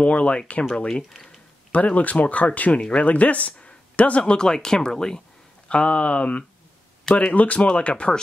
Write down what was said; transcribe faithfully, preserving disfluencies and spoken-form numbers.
More like Kimberly, but it looks more cartoony, right? Like this doesn't look like Kimberly, um, but it looks more like a person.